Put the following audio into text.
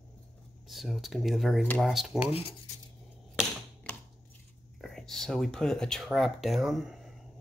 So it's going to be the very last one. All right, so we put a trap down.